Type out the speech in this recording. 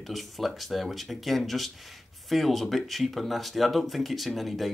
It does flex there, which again just feels a bit cheap and nasty. I don't think it's in any danger.